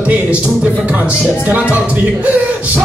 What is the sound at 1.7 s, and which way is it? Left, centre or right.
Speech, right.